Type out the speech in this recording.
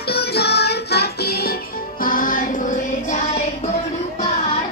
জল থাকে, পার হয়ে যায় গরু পার।